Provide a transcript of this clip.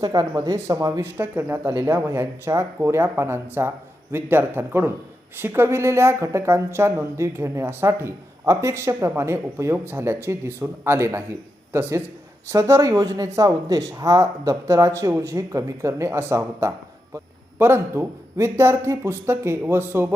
पुस्तकांमध्ये समाविष्ट करण्यात आलेल्या वह्यांच्या कोऱ्या पानांचा विद्यार्थ्यांकडून शिकविलेल्या घटकांच्या नोंदी घेण्यासाठी अपेक्षेप्रमाणे उपयोग झाल्याचे दिसून आले नाही. तसेच सदर योजनेचा उद्देश हा दप्तराचे ओझे कमी करणे असा होता, परंतु विद्यार्थी पुस्तके व सोबत.